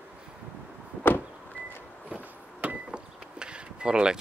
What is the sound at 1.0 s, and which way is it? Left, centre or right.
Vehicle, left.